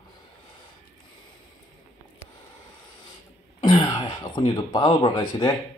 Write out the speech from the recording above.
Akhuni tu bhal para khaise de.